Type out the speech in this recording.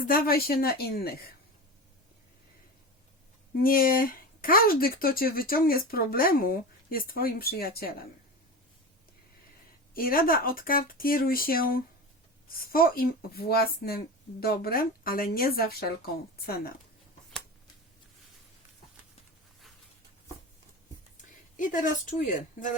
Zdawaj się na innych. Nie każdy, kto cię wyciągnie z problemu, jest twoim przyjacielem. I rada od kart: kieruj się swoim własnym dobrem, ale nie za wszelką cenę. I teraz czuję,